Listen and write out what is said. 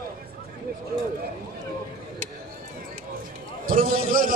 Prvo gledaj.